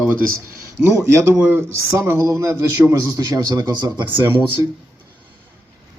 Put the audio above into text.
Ну, я думаю, саме головне, для чого ми зустрічаємося на концертах, це емоції.